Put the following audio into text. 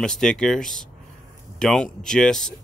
Stickers. Don't just